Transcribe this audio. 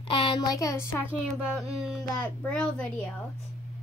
And like I was talking about in that Braille video,